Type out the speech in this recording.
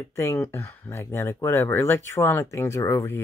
Thing, magnetic, whatever. Electronic things are over here.